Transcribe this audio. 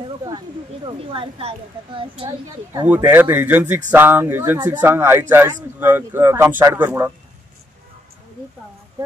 कितली वर्सां जाली आतां तो. तूं ते एजन्सीक सांग, एजन्सीक सांग आयच्या आयज काम स्टार्ट कर म्हणून.